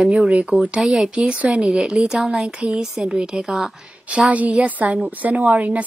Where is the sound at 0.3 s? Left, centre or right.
Right.